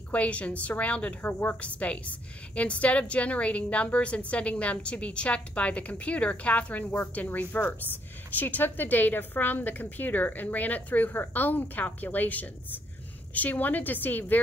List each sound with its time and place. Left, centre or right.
0.1 s a woman's voice: left